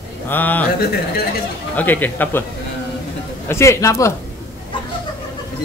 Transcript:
Ha. Okey, tak apa. Asyik nak apa?